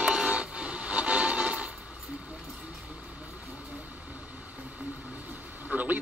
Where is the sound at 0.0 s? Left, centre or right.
Centre.